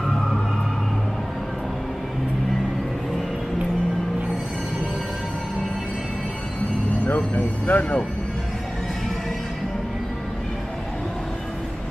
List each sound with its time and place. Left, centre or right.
7.3 s speech: left